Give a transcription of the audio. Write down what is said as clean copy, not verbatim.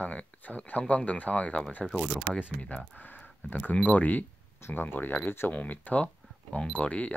형광등 상황에서 한번 살펴보도록 하겠습니다. 일단 근거리, 중간거리 약 1.5m, 원거리.